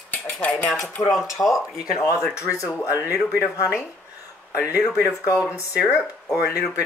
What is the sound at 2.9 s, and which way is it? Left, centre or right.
Speech, right.